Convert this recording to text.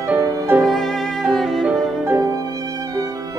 (no speech)